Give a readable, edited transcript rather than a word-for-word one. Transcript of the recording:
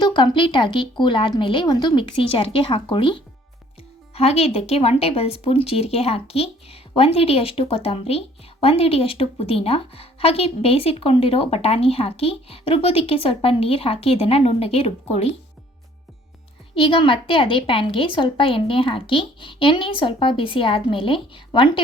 ಇದು ಕಂಪ್ಲೀಟಾಗಿ ಕೂಲ್ ಆದಮೇಲೆ ಒಂದು ಮಿಕ್ಸಿ ಜಾರ್ಗೆ ಹಾಕ್ಕೊಳ್ಳಿ. ಹಾಗೆ ಇದಕ್ಕೆ 1 ಟೇಬಲ್ ಸ್ಪೂನ್ ಜೀರಿಗೆ ಹಾಕಿ, ಒಂದು ಹಿಡಿಯಷ್ಟು ಕೊತ್ತಂಬರಿ, ಒಂದು ಹಿಡಿಯಷ್ಟು ಪುದೀನ, ಹಾಗೆ ಬೇಯಿಸಿಟ್ಕೊಂಡಿರೋ ಬಟಾಣಿ ಹಾಕಿ, ರುಬ್ಬೋದಕ್ಕೆ ಸ್ವಲ್ಪ ನೀರು ಹಾಕಿ ಇದನ್ನು ನುಣ್ಣಗೆ ರುಬ್ಕೊಳ್ಳಿ. ಈಗ ಮತ್ತೆ ಅದೇ ಪ್ಯಾನ್ಗೆ ಸ್ವಲ್ಪ ಎಣ್ಣೆ ಹಾಕಿ, ಎಣ್ಣೆ ಸ್ವಲ್ಪ ಬಿಸಿ ಆದಮೇಲೆ 1.